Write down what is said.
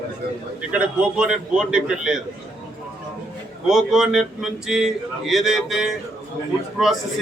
ఇక్కడ coconut board ఇక్కడ లేదు. కోకోనట్ నుంచి ఏదైతే ఫుడ్ ప్రాసెసింగ్.